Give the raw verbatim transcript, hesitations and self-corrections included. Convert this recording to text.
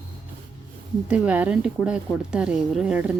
ಮತ್ತು ವ್ಯಾರಂಟಿ ಕೂಡ ಕೊಡ್ತಾರೆ ಇವರು. ಎರಡರಿಂದ.